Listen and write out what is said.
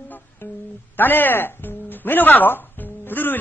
ဒါနဲ့မင်းတို့ကကောဘယ်သူတွေ။